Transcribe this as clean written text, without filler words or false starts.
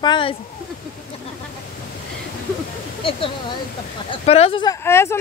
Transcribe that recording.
Dice. Esto me va a destapar. Pero eso.